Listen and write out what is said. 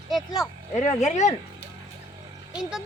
એટલો. એ રહ્યો ઘેર ગયો ને? ઇન તો.